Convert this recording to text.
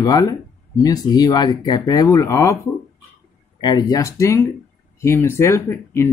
Means he was capable of adjusting himself.